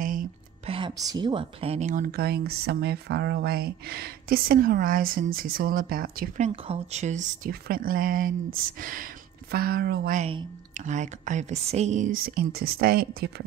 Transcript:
Perhaps you are planning on going somewhere far away. Distant Horizons is all about different cultures, different lands, far away, like overseas, interstate, different.